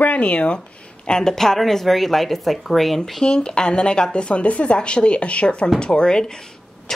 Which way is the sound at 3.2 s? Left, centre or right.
Left.